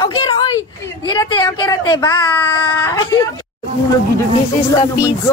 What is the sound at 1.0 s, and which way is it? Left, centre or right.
Speech, centre.